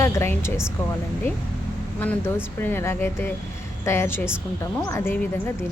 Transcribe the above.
Grind చేసుకోవాలండి. మనం దోసపిండిని ఎలాగైతే తయారు చేసుకుంటామో అదేవిధంగా దీన్ని.